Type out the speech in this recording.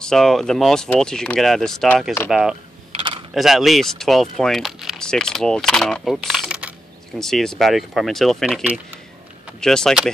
So the most voltage you can get out of this dock is at least 12.6 volts. You know, oops. You can see this battery compartment's a little finicky. Just like the